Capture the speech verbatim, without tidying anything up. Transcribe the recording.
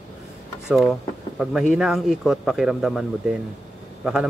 So, pag mahina ang ikot, pakiramdaman mo din. Baka